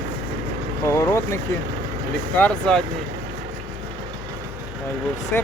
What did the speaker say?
Поворотники, ліхтар задній. Якби все.